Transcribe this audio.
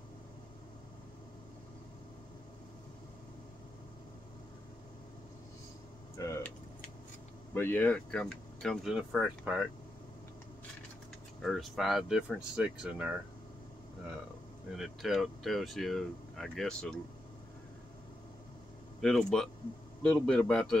But yeah, it comes in a Freshpak. There's 5 different sticks in there, and it tells you, I guess, a little bit about the